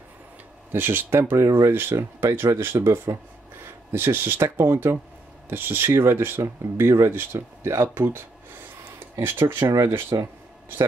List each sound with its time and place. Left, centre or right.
0.7 s speech: right